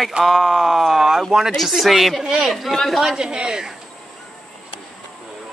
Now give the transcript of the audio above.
Oh, I wanted to see him. He's behind your head.